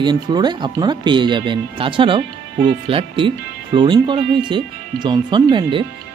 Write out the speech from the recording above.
Second ফ্লোরে আপনারা পেয়ে যাবেন। তাছাড়াও পুরো ফ্ল্যাটটির ফ্লোরিং করা হয়েছে জনসন ব্র্যান্ডের।